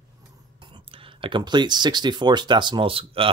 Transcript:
A complete 64 decimals